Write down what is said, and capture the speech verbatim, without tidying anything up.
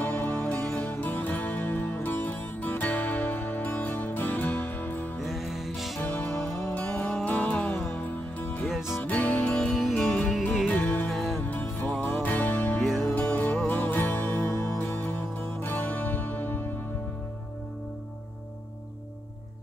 You. The shore is near and for you.